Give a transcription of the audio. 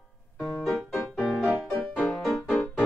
(no speech)